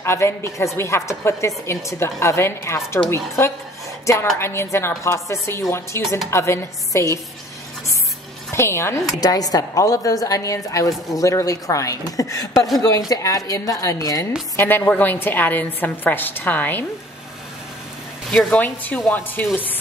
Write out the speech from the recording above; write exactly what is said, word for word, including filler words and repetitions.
Oven because we have to put this into the oven after we cook down our onions and our pasta, so you want to use an oven safe pan. I diced up all of those onions. I was literally crying, but I'm going to add in the onions, and then we're going to add in some fresh thyme. You're going to want to